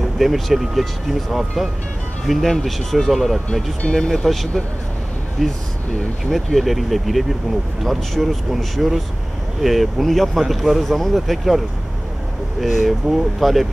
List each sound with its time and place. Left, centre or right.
0.0 s speech: centre